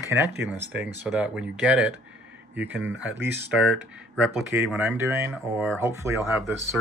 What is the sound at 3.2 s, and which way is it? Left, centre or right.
Speech, centre.